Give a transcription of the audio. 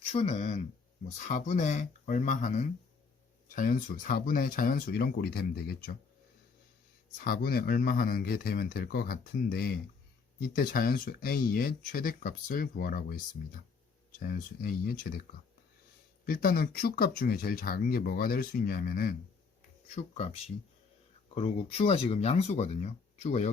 Q는 뭐 4분의 얼마 하는 자연수, 4분의 자연수 이런 꼴이 되면 되겠죠. 4분의 얼마 하는 게 되면 될 것 같은데 이때 자연수 A의 최대값을 구하라고 했습니다. 자연수 A의 최대값. 일단은 Q값 중에 제일 작은 게 뭐가 될 수 있냐면은 Q값이, 그리고 Q가 지금 양수거든요. Q가